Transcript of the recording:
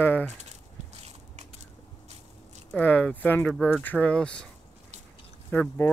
Thunderbird trails. They're boring.